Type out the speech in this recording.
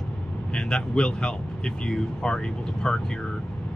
And that will help if you are able to park your